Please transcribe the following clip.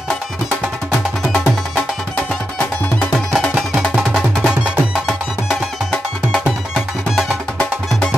(no speech)